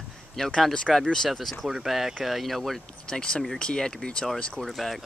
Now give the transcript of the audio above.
You know, kind of describe yourself as a quarterback. You know, what do you think some of your key attributes are as a quarterback?